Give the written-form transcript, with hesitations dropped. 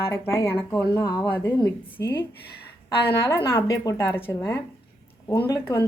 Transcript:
அரைப்பேன். எனக்கு ஒன்றும் ஆகாது மிக்சி. அதனால் நான் அப்படியே போட்டு அரைச்சிருவேன். உங்களுக்கு வந்து.